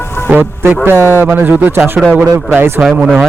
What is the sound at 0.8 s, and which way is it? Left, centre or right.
Speech, right.